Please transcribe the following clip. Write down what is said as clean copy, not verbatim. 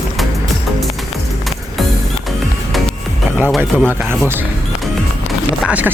Pangalawa ito mga kaabos. Mataas kasi.